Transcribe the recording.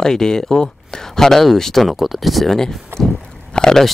礼を払う人のことですよね。払う。